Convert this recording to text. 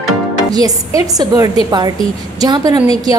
Yes, it's a birthday party, जहाँ पर हमने किया।